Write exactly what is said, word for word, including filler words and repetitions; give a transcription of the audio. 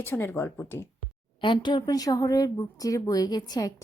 পেছনের গল্পটি। অ্যান্টওয়ার্পেন শহরের বুক চিরে বয়ে গেছে একটি।